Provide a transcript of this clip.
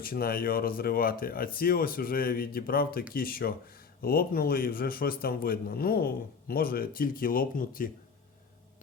Починає його розривати. А ці ось уже я відібрав такі, що лопнули і вже щось там видно. Ну, може, тільки лопнуті.